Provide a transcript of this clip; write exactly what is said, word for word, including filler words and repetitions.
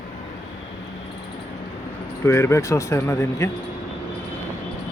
Two air bags వస్తాయన్న దీనికి.